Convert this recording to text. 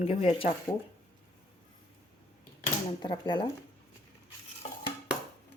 घेऊया चाकू. त्यानंतर आपल्याला.